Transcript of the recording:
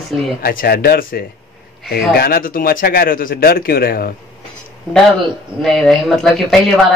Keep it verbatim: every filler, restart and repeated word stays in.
इसलिए। अच्छा, डर से। हाँ। गाना तो तुम अच्छा गा रहे हो, तो उसे डर क्यों रहे हो? डर नहीं रहे, मतलब कि पहली बार।